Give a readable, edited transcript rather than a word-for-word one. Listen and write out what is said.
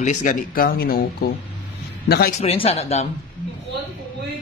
Pulis gani ka, Ginoo ko. Naka-experience na, dam?